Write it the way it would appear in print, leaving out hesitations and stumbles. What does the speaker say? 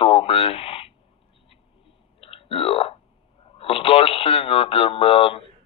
Or me. Yeah. It was nice seeing you again, man.